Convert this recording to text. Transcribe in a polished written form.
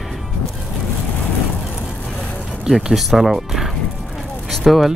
Y aquí está la otra. Esto vale.